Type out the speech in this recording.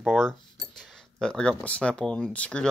Bar that I got my Snap-on screwdriver.